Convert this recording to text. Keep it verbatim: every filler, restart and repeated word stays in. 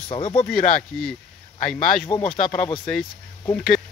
Eu vou virar aqui a imagem, vou mostrar para vocês como que...